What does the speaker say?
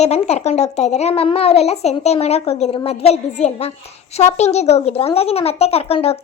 ಬಂದು ಕರ್ಕೊಂಡು ಹೋಗ್ತಾ ಇದ್ದಾರೆ. ನಮ್ಮ ಅಮ್ಮ ಅವರೆಲ್ಲ ಸಂತೆ ಮಾಡೋಕೆ ಹೋಗಿದ್ರು. ಮದ್ವೆಲಿ ಬ್ಯುಸಿ ಅಲ್ವಾ, ಶಾಪಿಂಗಿಗೆ ಹೋಗಿದ್ರು. ಹಂಗಾಗಿ ನಮ್ಮ ಅತ್ತೆ ಕರ್ಕೊಂಡು ಹೋಗ್ತಾ.